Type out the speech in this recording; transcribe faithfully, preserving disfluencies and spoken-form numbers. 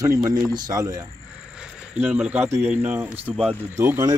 मन्ने जी साल होया इन्हां नाल मुलाकात हुई है। इन्हां उस तो बाद दो गाने।